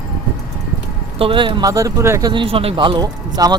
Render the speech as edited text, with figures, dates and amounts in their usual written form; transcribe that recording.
তবে মাদারীপুরের একটা জিনিস অনেক ভালো, যে আমাদের।